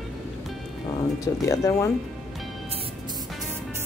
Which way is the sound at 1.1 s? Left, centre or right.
Centre.